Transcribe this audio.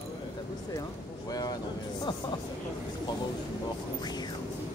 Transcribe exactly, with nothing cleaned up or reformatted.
T'as bossé, hein? Ouais, ouais, non, mais euh, trois mois où je suis mort.